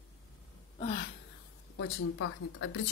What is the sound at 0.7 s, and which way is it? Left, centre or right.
Gasp, left.